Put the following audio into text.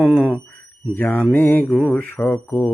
জানে গো সকল।